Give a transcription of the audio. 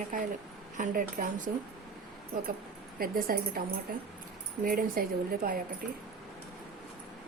బెండకాయలు 100 గ్రామ్స్, ఒక పెద్ద సైజు టమాటా, మీడియం సైజు ఉల్లిపాయ ఒకటి.